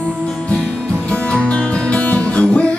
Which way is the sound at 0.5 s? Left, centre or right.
Centre.